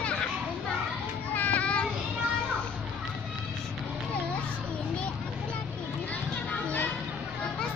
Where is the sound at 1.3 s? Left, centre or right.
Centre.